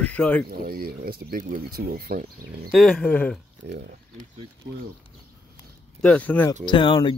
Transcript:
Motorcycle. Oh yeah, that's the big wheelie too up front. Yeah. Yeah. 612. That's an uptown.